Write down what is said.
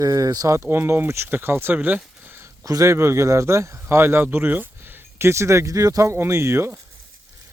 Saat 10'da 10.30'da kalsa bile kuzey bölgelerde hala duruyor. Keçi de gidiyor, tam onu yiyor.